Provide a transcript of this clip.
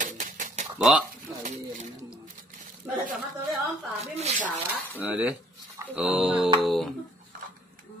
Bo. Sama tuh Om, tapi galak. Nah, deh. Oh.